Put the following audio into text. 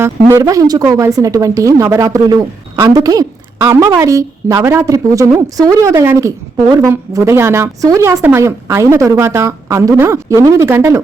నిర్వహించుకోవాల్సినటువంటి నవరాత్రులు. అందుకే అమ్మవారి నవరాత్రి పూజను సూర్యోదయానికి పూర్వం ఉదయాన, సూర్యాస్తమయం అయిన తరువాత అందున 8 గంటలు.